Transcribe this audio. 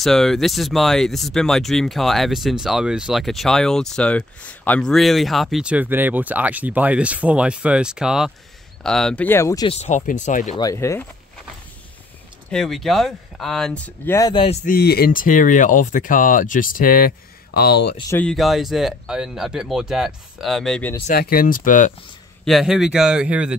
So this has been my dream car ever since I was like a child, so I'm really happy to have been able to actually buy this for my first car. But yeah, we'll just hop inside it right here. Here we go, and yeah, there's the interior of the car just here. I'll show you guys it in a bit more depth maybe in a second, but yeah, here we go. Here are the